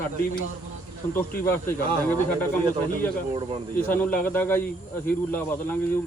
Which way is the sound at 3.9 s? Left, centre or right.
Centre.